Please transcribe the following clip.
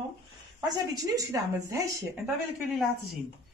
Maar ze hebben iets nieuws gedaan met het hesje en dat wil ik jullie laten zien.